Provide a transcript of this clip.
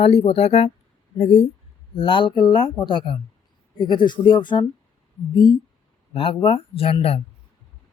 সোনালী পতাকা নাকি লাল কেল্লা পতাকা? এক্ষেত্রে সঠিক অপশান বি, ভাগবা ঝান্ডা।